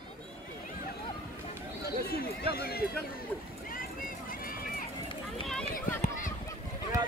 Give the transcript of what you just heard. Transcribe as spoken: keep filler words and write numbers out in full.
Garde le milieu, garde le milieu.